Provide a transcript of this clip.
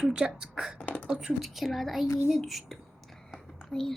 Oturacak herhalde. Ay yine düştüm. Hayır.